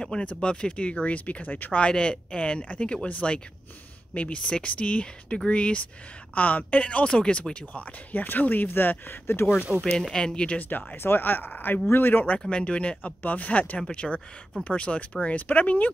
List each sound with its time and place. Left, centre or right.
0.0 s speech: centre; by 1.8 s left
1.8 s speech: left
9.7 s speech: centre
10.1 s speech: centre
11.0 s speech: left
12.4 s speech: left